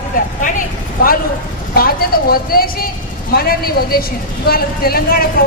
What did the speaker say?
కానీ వాళ్ళు బాధ్యత వదిలేసి మనల్ని వదిలేసింది. ఇవాళ తెలంగాణ.